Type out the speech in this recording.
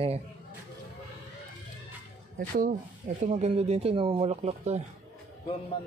Eh. Ito maganda din to, namumulaklak to eh. Doon man.